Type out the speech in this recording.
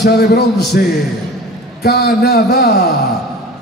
De bronce, Canadá.